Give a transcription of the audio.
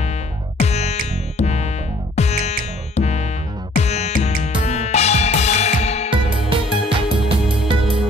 (no speech)